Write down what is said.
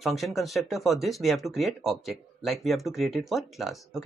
Function constructor, for this we have to create object, like we have to create it for class.